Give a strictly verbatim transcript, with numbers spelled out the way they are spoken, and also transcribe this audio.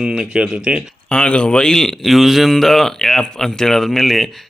ಕೇಳ್ತೈತಿ. ಆಗ "while using the app" ಅಂತೇಳಿ ಅದ್ರ ಮೇಲೆ.